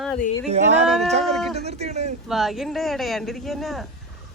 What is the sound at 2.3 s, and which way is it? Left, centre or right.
Speech, centre.